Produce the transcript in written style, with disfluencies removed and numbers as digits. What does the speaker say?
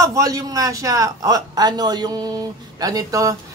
Volume nga siya. O, ano, yung, ano ito,